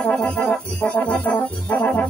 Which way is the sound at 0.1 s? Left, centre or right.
Left.